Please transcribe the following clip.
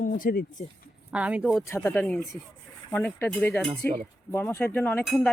মুছে দিচ্ছে, আর আমি তো ওর ছাতাটা নিয়েছি। অনেকটা দূরে যাচ্ছি বর্মশাইয়ের জন্য অনেকক্ষণ।